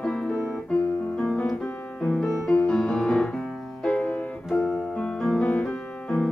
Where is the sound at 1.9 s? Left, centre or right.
Centre; by 4.5 s left.